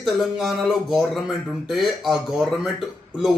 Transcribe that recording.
తెలంగాణలో గవర్నమెంట్ ఉంటే ఆ గవర్నమెంట్లో.